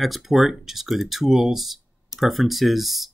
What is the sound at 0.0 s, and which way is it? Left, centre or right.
Speech, centre.